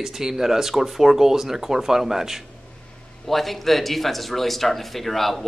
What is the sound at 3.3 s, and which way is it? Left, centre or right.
Speech, centre.